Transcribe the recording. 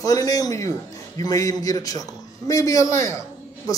Funny name to you. You may even get a chuckle, maybe a laugh. But